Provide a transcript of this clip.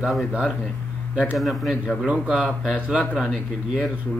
दावेदार हैं, लेकिन अपने झगड़ों का फ़ैसला कराने के लिए रसूल।